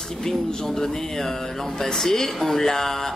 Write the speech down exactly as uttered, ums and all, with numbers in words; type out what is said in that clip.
Sleeping nous ont donné euh, l'an passé. On l'a.